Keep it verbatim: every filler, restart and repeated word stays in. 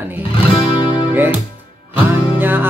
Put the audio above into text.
Nih. Oke. Hanya.